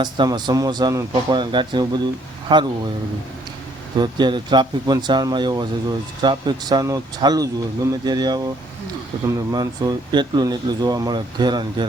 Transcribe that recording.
નાસ્તામાં સમોસાનું, પકોડા, ગાંઠિયા એવું બધું સારું હોય બધું. તો અત્યારે ટ્રાફિક પણ શાનમાં એવો છે, જો ટ્રાફિક શાનો ચાલુ જ હોય, ગમે ત્યારે આવો તો તમને માણસો એટલું ને એટલું જોવા મળે, ઘેરા ને ઘેરા.